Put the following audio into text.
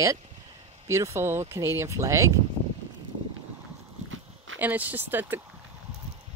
Beautiful Canadian flag. And it's just at the